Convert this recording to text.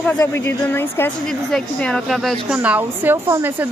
Fazer o pedido, não esquece de dizer que vieram através do canal. Seu fornecedor.